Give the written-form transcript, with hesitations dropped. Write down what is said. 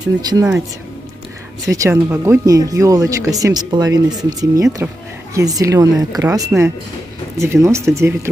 Начинать. Свеча новогодняя, елочка 7,5 сантиметров. Есть зеленая, красная, 99 рублей.